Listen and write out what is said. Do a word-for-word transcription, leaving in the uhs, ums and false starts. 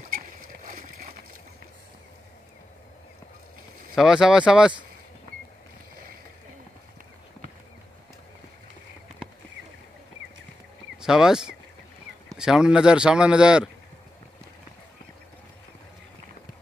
शाबाश शाबाश शाबाश। शाबाश, सामने नजर, सामने नजर।